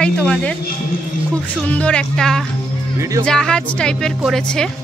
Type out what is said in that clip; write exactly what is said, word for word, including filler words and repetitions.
তোমাদের খুব সুন্দর একটা জাহাজ টাইপের করেছে।